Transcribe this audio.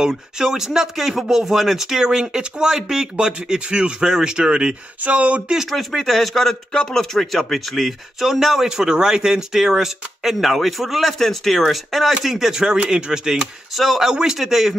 So it's not capable of one-hand steering. It's quite big, but it feels very sturdy. So this transmitter has got a couple of tricks up its sleeve. So now it's for the right-hand steerers, and now it's for the left-hand steerers. And I think that's very interesting. So I wish that they have